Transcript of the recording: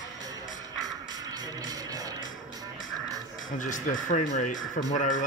And just the frame rate from what I